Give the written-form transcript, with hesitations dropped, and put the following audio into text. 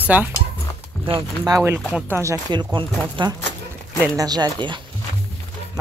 Sa. Donk, m pa wè l kontan jan ke l konn kontan lè l nan jaden.